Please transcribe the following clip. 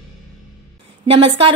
नमस्कार।